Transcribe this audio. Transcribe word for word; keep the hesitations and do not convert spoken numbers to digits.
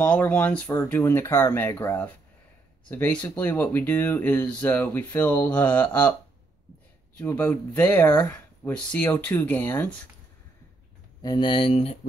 Smaller ones for doing the car Magrav. So basically what we do is uh, we fill uh, up to about there with C O two gans, and then